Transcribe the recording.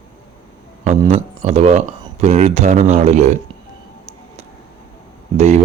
അന്ന് അഥവാ പുനരുത്ഥാന നാളിൽ ദൈവ.